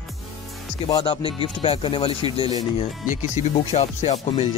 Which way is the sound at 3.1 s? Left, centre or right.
Centre.